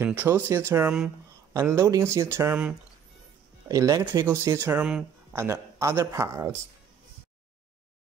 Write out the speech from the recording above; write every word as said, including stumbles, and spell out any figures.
Control system, unloading system, electrical system, and other parts.